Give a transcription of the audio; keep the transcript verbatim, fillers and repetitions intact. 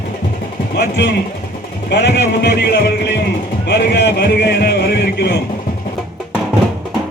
மற்றும் கழக முன்னோடிகள் அவர்களையும் வருக வருக என வரவேற்கிறோம்.